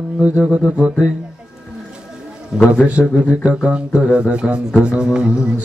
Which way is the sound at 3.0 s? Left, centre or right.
Left.